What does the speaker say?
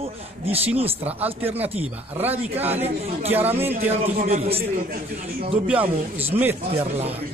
Di sinistra alternativa, radicale, chiaramente antiliberista. Dobbiamo smetterla.